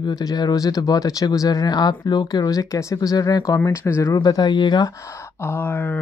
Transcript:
होते जाए। रोज़े तो बहुत अच्छे गुजर रहे हैं, आप लोगों के रोज़े कैसे गुजर रहे हैं कमेंट्स में ज़रूर बताइएगा। और।